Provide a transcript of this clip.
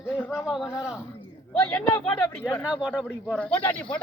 ஓ, என்ன போட்டோ பிடிக்க? என்ன போட்டோ பிடிக்க போற? பொண்டாட்டி போட்டோ.